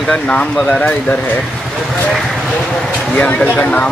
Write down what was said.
का नाम वगैरह इधर है, ये अंकल का नाम।